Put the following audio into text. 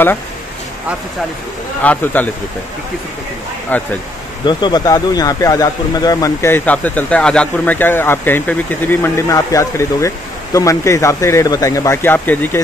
वाला 840 रुपये। 840 रुपये। 21 रुपये किलो। अच्छा जी दोस्तों बता दूं यहाँ पे आजादपुर में जो है मन के हिसाब से चलता है। आजादपुर में क्या आप कहीं पे भी किसी भी मंडी में आप प्याज खरीदोगे तो मन के हिसाब से ही रेट बताएंगे, बाकी आप केजी के।